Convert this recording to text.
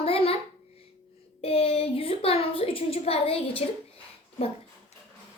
Hemen yüzük parmağımızı üçüncü perdeye geçirip bak.